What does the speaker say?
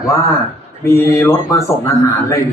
ว่ามีรถมาส่งอาหารอะไรอย่าง